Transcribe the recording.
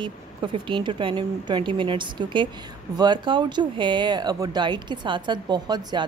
कोई 15 to 20 minutes, क्योंकि workout जो है वो डाइट के साथ साथ बहुत ज़्यादा।